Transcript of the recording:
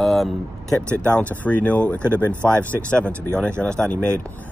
Kept it down to 3-0. It could have been 5, 6, 7, to be honest. You understand? He made